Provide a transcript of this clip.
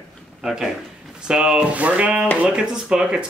Okay, so we're gonna look at this book. It's